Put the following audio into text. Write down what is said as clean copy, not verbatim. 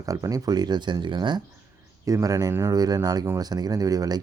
கால் பண்ணி full details தெரிஞ்சுக்கோங்க. இது மாதிரி நான் என்னோடய வீடியோவில் நாளைக்கு உங்களை சந்திக்கிறேன். இந்த வீடியோவை லைக்.